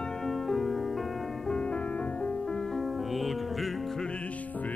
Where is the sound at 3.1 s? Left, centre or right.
Centre.